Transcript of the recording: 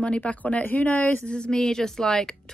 Money back on it. Who knows? This is me just like